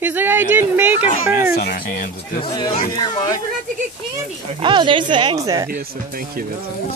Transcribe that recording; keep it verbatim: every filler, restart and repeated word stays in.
He's like, I didn't make it first. Mess on our hands at this point. You forgot to get candy. Oh, there's the exit. He said thank you.